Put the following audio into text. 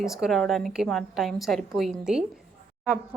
తీసుకురావడానికి మా టైం సరిపోయింది.